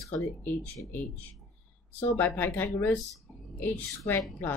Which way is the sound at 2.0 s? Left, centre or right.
Left.